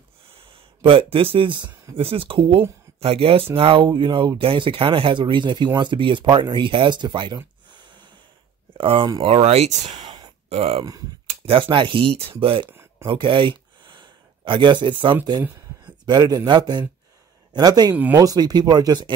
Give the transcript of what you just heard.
But this is cool, I guess. Now, you know, Danielson kind of has a reason if he wants to be his partner, he has to fight him. All right. That's not heat, but okay. I guess it's something. It's better than nothing. And I think mostly people are just